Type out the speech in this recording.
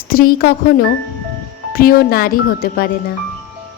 স্ত্রী কখনো প্রিয় নারী হতে পারে না।